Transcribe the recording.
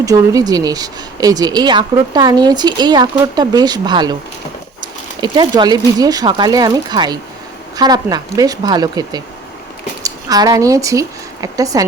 জরুরি জিনিস। এই যে এই আখরোটটা আনিয়েছি, এই আখরোটটা বেশ ভালো। এটা জলে ভিজিয়ে সকালে আমি খাই, খারাপ না, বেশ ভালো খেতে। আর আনিয়েছি একটা।